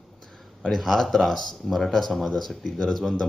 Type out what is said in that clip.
आणि हा त्रास मराठा समाजासाठी, गरजवंत.